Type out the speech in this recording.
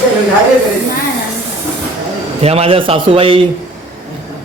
ह्या माझ्या सासूबाई.